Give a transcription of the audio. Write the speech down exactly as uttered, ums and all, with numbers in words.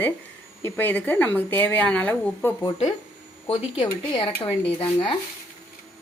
இப்போ இதுக்கு நமக்கு தேவையான அளவு உப்பை போட்டு கொதிக்க விட்டு இறக்க வேண்டியதாங்க.